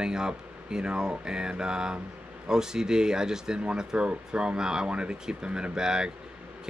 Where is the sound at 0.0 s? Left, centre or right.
Centre.